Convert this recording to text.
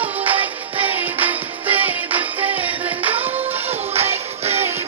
Like baby, baby, baby, no, like baby.